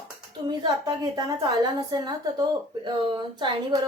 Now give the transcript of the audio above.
तुम्ही जर आता घेताना चाळला नसेल ना, तर तो चाळणीबरोबर.